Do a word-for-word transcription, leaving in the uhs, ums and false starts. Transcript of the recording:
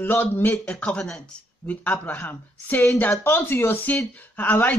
Lord made a covenant with Abraham, saying that unto your seed have I.